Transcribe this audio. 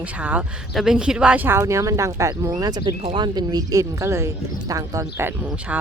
เช้า แต่เบนคิดว่าเช้าเนี้ยมันดัง8โมงน่าจะเป็นเพราะว่ามันเป็น weekend ก็เลยดังตอน8โมงเช้า